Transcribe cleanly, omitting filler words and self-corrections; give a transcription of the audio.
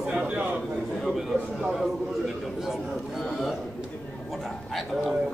Chineke rụọ ọrụ.